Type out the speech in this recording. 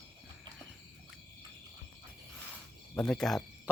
บรรยากาศ